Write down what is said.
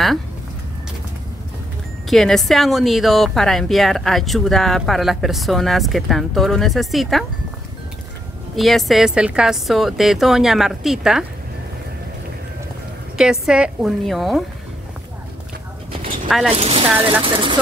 Quienes se han unido para enviar ayuda para las personas que tanto lo necesitan. Y ese es el caso de doña Martita, que se unió a la lista de las personas.